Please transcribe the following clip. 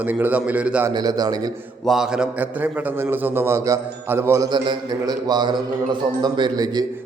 നിങ്ങൾ തമ്മിലൊരു ധാരണയിലെത്തുകയാണെങ്കിൽ വാഹനം എത്രയും പെട്ടെന്ന് നിങ്ങൾ സ്വന്തമാക്കുക. അതുപോലെ തന്നെ നിങ്ങൾ വാഹനം നിങ്ങളുടെ സ്വന്തം പേരിലേക്ക്.